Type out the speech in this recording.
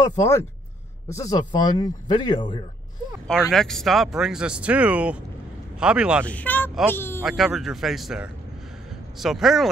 Of fun. This is a fun video here. Yeah. Our next stop brings us to Hobby Lobby. Shopping. Oh, I covered your face there. So apparently